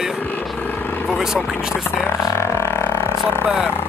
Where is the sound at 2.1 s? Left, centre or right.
Left.